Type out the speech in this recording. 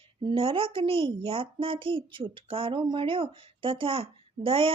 નરકની યાતનાથી છુટકારો મળ્યો તથા દયા.